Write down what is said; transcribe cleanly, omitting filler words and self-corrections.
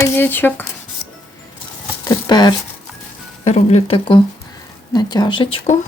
Краєчок. Тепер роблю таку натяжечку.